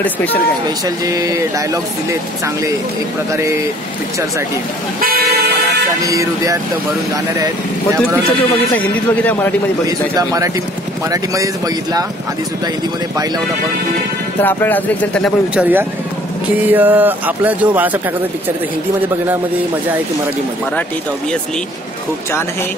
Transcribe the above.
Special काय? Special जे dialogues दिलेत चांगले एक प्रकारे पिक्चरसाठी, मनात आणि हृदयात भरून जाणारे आहेत. मग तुम्ही पिक्चर जो बघितला, हिंदीत बघितला, मराठीमध्ये बघितला? मी सुद्धा मराठीमध्येच बघितला. आधी सुद्धा हिंदीमध्ये पाहिला होता, परंतु तर आपल्याकडे अजून एक जण, त्यांना पण विचारूया की आपला जो बाळासाहेब ठाकरेचा पिक्चर आहे, तो हिंदीमध्ये बघण्यामध्ये मजा आहे की मराठीमध्ये? मराठीत ऑब्विसली, खूप छान आहे.